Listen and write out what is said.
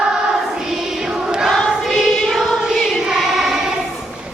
Розвію, розвію вінець.